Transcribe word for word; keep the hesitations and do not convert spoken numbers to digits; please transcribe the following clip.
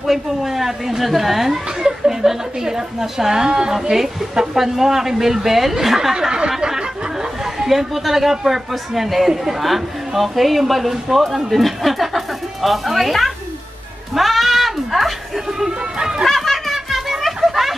Upuin po muna natin siya dyan. Medyo napirap na siya. Okay. Takpan mo aking belbel. Yan po talaga purpose niya, eh, di ba? Okay, yung balloon po, nandun na. Okay. Okay lang. Ma'am! Ah. Tama na, camera!